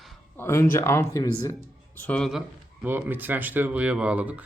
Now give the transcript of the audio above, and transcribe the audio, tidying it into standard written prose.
Önce amfimizi, sonra da bu midrange'leri buraya bağladık.